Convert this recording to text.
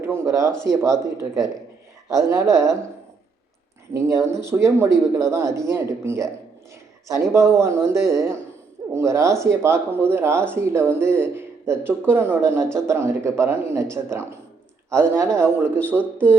உங்கள் ராசியை பார்த்துக்கிட்டு இருக்காரு. அதனால் நீங்கள் வந்து சுய முடிவுகளை தான் அதிகம் எடுப்பீங்க. சனி பகவான் வந்து உங்கள் ராசியை பார்க்கும்போது ராசியில் வந்து இந்த சுக்கிரனோட நட்சத்திரம் இருக்குது, பரணி நட்சத்திரம். அதனால் உங்களுக்கு சொத்து